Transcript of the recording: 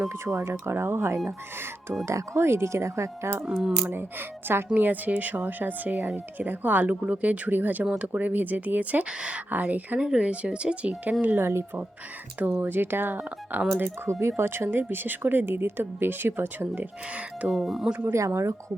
কিছু অর্ডার করাও হয় না। তো দেখো এদিকে দেখো একটা মানে চাটনি আছে, সস আছে, আর এদিকে দেখো আলুগুলোকে ঝুরি ভাজা মতো করে ভেজে দিয়েছে। আর এখানে রয়েছে হচ্ছে চিকেন ললিপপ, তো যেটা আমাদের খুবই পছন্দের, বিশেষ করে দিদির তো বেশি পছন্দের। তো মোটামুটি আমারও খুব।